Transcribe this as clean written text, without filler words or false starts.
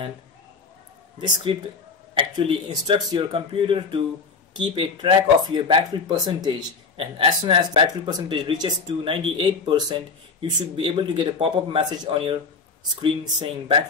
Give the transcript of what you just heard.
And this script actually instructs your computer to keep a track of your battery percentage, and as soon as battery percentage reaches to 98%, you should be able to get a pop-up message on your screen saying battery.